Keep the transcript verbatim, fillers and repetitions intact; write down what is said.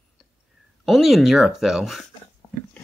Only in Europe, though.